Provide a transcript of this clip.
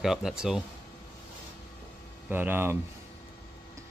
Up, that's all. But